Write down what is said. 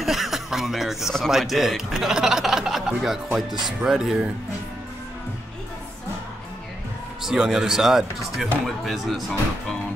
From America. Suck my dick. We got quite the spread here. See you on the other side. Just dealing with business on the phone.